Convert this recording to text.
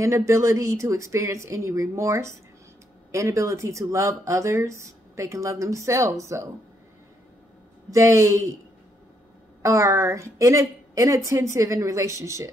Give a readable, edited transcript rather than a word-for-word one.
Inability to experience any remorse, inability to love others. They can love themselves, though. They are inattentive in relationships.